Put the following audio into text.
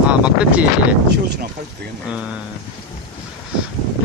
아, 맞겠지. 7, 5천 원 팔도 되겠네.